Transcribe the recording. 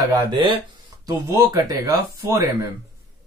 लगा दे तो वो कटेगा 4 mm।